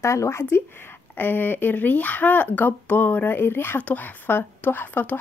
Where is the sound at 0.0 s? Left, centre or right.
Left.